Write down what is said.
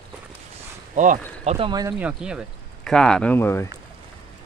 Ó, ó o tamanho da minhoquinha, velho. Caramba, velho.